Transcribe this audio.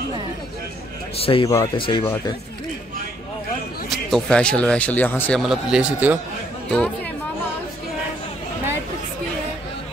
सही बात है, सही बात है। तो फैशल वैशल यहाँ से मतलब ले सकते हो। तो मैट्रिक्स के है।